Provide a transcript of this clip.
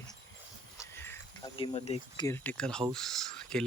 टाकीमध्ये caretaker house केले.